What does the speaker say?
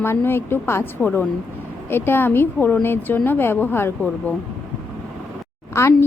সামান্য একটু পাঁচফোড়ন, এটা আমি ফোড়নের জন্য ব্যবহার করব। আর।